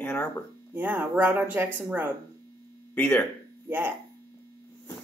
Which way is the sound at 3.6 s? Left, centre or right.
Right.